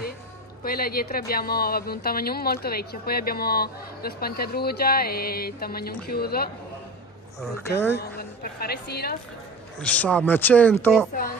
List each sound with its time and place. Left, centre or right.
0.7 s a woman's voice: left
7.5 s speech: centre
8.0 s a woman's voice: left
9.8 s speech: centre